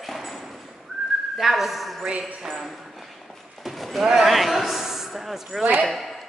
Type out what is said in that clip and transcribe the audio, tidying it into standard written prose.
That was great, Tim. Nice. That was really good.